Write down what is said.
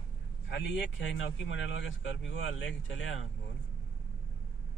खाली एक है नौकी मॉडलवा के स्कॉर्पियो लेके चले आवन।